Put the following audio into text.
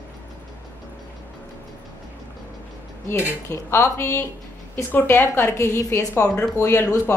ये देखें, आपने इसको टैप करके ही फेस पाउडर को या लूज़।